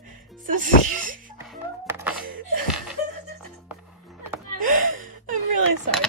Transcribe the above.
I'm really sorry.